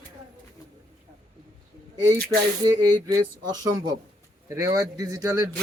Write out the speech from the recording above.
এই প্রাইসে এই ড্রেস অসম্ভব। রেওয়াজ ডিজিটালের।